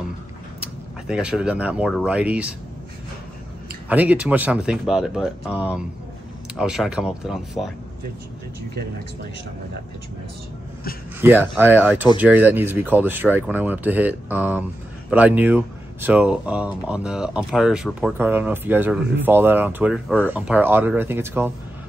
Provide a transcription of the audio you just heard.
I think I should have done that more to righties. I didn't get too much time to think about it, but I was trying to come up with it on the fly. Did you get an explanation on why that pitch missed? Yeah, I told Jerry that needs to be called a strike when I went up to hit. But I knew. So on the umpire's report card, I don't know if you guys ever follow that on Twitter, or Umpire Auditor, I think it's called.